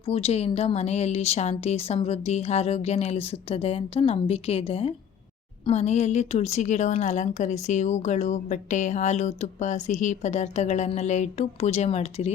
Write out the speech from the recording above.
ಪೂಜೆಯಿಂದ ಮನೆಯಲ್ಲಿ ಶಾಂತಿ, ಸಮೃದ್ಧಿ, ಆರೋಗ್ಯ ನೆಲೆಸುತ್ತದೆ ಅಂತ ನಂಬಿಕೆ ಇದೆ. ಮನೆಯಲ್ಲಿ ತುಳಸಿ ಗಿಡವನ್ನು ಅಲಂಕರಿಸಿ ಹೂಗಳು, ಬಟ್ಟೆ, ಹಾಲು, ತುಪ್ಪ, ಸಿಹಿ ಪದಾರ್ಥಗಳನ್ನೆಲ್ಲ ಇಟ್ಟು ಪೂಜೆ ಮಾಡ್ತೀರಿ.